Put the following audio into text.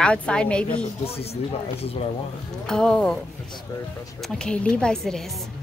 Outside maybe. Yeah, but this is Levi's. This is what I want. Oh. It's very frustrating. Okay, Levi's it is.